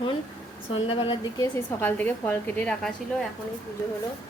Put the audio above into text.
এখন সন্ধ্যাবেলার দিকে সেই সকাল থেকে ফল কেটে রাখা ছিল, এখনই পুজো হলো।